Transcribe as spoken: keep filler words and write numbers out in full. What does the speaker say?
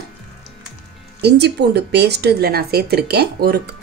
இஞ்சி பூண்டு பேஸ்ட்டும் இதில் நான் சேர்த்துருக்கேன். ஒரு